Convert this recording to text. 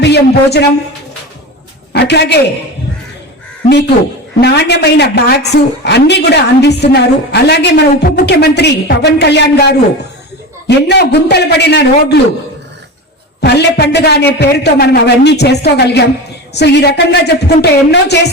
బియ్యం భోజనం, అట్లాగే మీకు నాణ్యమైన బ్యాగ్స్ అన్ని కూడా అందిస్తున్నారు. అలాగే మన ఉప ముఖ్యమంత్రి పవన్ కళ్యాణ్ గారు ఎన్నో గుంతలు పడిన రోడ్లు పల్లె పండుగ అనే పేరుతో మనం అవన్నీ చేసుకోగలిగాం. సో ఈ రకంగా చెప్పుకుంటే ఎన్నో.